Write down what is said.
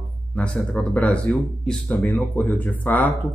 na Central do Brasil. Isso também não ocorreu de fato.